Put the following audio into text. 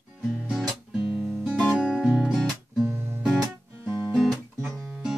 (no speech)